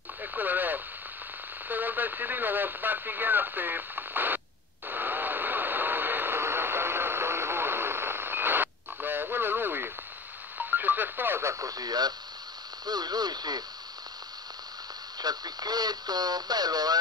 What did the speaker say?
E come no? Sono col vestitino con sbattichiappe. Ah, io pensavo che si presentavi senza uniforme. No, quello lui. Ci si sposa così, eh. Lui sì. C'è il picchetto, bello, eh.